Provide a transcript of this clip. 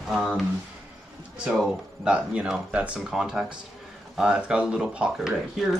So that, you know, that's some context. It's got a little pocket right here.